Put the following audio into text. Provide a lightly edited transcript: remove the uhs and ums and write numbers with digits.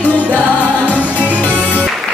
Туда.